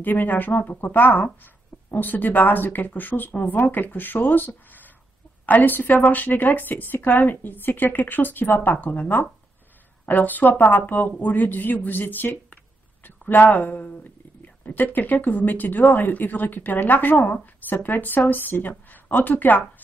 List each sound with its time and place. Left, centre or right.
0.0 s speech: left
8.8 s speech: left